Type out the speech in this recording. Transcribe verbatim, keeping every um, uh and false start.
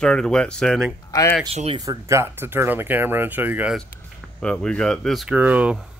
Started wet sanding. I actually forgot to turn on the camera and show you guys, but we got this girl.